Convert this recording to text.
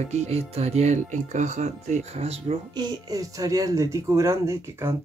Aquí estaría el en caja de Hasbro y estaría el de Tico Grande que canta.